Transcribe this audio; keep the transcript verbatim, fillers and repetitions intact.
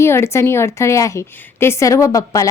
अडचणी अडथळे आहे ते सर्व बाप्पाला.